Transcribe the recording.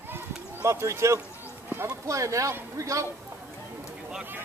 Come on, 3-2. Have a plan now. Here we go.